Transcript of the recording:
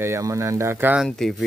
Yang menandakan TV.